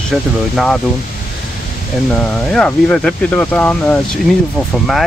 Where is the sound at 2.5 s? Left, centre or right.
Centre.